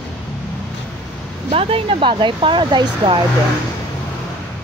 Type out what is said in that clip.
Bagay na bagay, Paradise Garden.